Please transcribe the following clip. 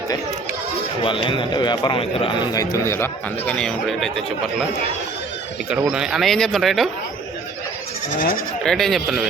అయితే వాళ్ళు ఏంటంటే వ్యాపారం అయితే రన్నింగ్ అవుతుంది కదా, అందుకని ఏం రేట్ అయితే చెప్పట్లే. ఇక్కడ కూడా అన్న, ఏం చెప్తున్నారు రేటు? రేట్ ఏం చెప్తున్నావు?